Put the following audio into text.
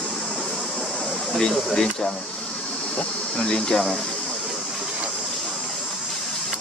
លៀងចាំលៀងចាំ។